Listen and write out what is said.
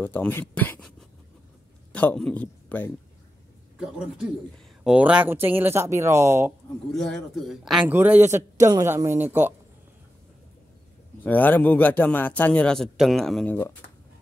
Tommy Peng. Tommy Peng. Gak kurang gede ya. Ora, kucing iki sak pira? Anggure ae rada. Anggure ya sedeng sakmene kok. Ya arep mbok ada macan ya ora sedeng sakmene kok.